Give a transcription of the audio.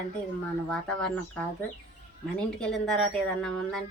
అంటే ఇది మన వాతావరణం కాదు. మన ఇంటికి వెళ్ళిన తర్వాత ఏదన్నా ఉందంటే.